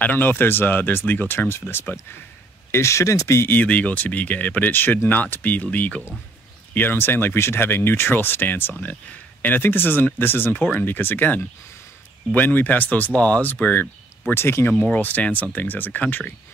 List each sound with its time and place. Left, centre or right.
0.0 s speech: left
2.7 s speech: left
3.4 s speech: left
14.3 s speech: left
15.0 s speech: left